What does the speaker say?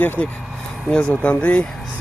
Техник. Меня зовут Андрей.